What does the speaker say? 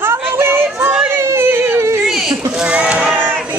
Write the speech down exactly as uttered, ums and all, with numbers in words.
Halloween party! Three.